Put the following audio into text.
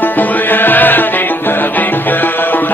(no speech)